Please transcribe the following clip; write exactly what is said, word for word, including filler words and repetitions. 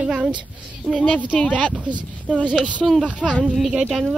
Round, and they never do that because otherwise it'll swing back round when you go down the